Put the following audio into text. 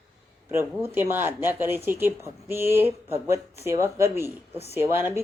પ્રભુ તેમાં આજ્ઞા કરે છે કે ભક્તિએ ભગવત સેવા કરવી, તો સેવાના બી.